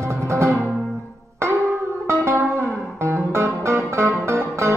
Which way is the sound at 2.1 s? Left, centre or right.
Right.